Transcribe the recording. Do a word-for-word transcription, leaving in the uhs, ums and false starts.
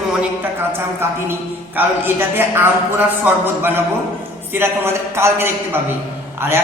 অনেকটা কাঁচা আম কাটিনি, কারণ এটাতে আম পোড়ার শরবত বানাবো, সেটা তোমাদের কালকে দেখতে পাবে। আর।